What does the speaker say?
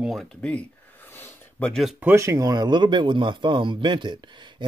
Want it to be. But just pushing on it a little bit with my thumb bent it. And